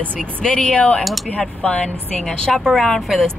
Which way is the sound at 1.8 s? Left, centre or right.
Left.